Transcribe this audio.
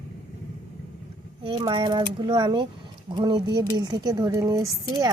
এই মায়া মাছগুলো আমি ঘুনি দিয়ে বিল থেকে ধরে নিয়ে এসেছি।